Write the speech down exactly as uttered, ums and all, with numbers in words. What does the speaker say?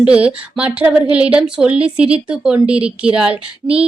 மற்றவர்களிடம் சொல்லி சிரித்துக் கொண்டிருக்கிறாள். நீ.